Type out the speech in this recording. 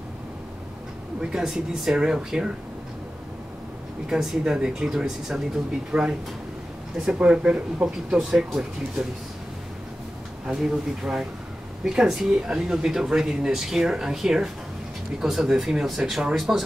We can see this area up here. We can see that the clitoris is a little bit dry. Ahí se puede ver un poquito seco el clítoris. A little bit dry. We can see a little bit of redness here and here because of the female sexual response.